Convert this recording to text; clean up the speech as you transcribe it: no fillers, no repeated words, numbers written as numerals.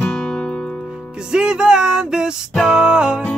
'Cause even the stars